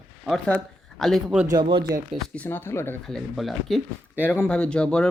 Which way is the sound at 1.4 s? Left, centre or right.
Right.